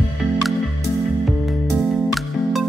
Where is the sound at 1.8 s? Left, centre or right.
Centre.